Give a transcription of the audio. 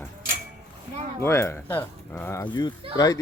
Noel. You ride.